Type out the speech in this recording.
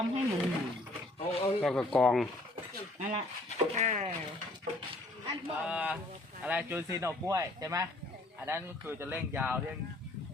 ให้หมุน แล้วก็กอง นั่นละ อะไรจุลินทรีย์หน่อกล้วยใช่ไหมอันนั้นก็คือจะเร่งยาวเร่ง